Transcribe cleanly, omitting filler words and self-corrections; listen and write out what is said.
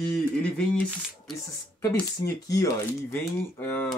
E ele vem esses cabecinhas aqui, ó, e vem...